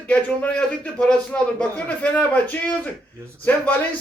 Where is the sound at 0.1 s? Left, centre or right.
Centre.